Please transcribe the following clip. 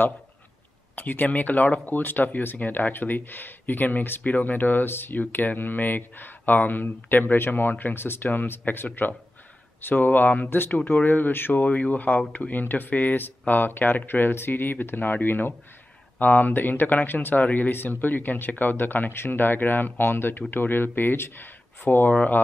Stuff. You can make a lot of cool stuff using it actually. You can make speedometers, you can make temperature monitoring systems, etc. So this tutorial will show you how to interface a character LCD with an Arduino. The interconnections are really simple. You can check out the connection diagram on the tutorial page for